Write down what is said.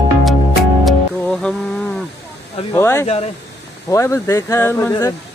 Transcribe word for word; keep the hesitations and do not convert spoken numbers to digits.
तो हम अभी वापस जा रहे हैं। हुआ बस देखा है मंजर।